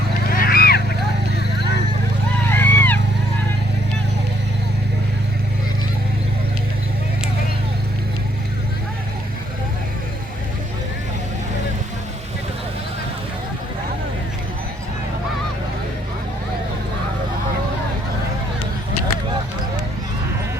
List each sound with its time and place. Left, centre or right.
0.3 s boat: left
1.4 s vehicle: left
2.5 s vehicle: centre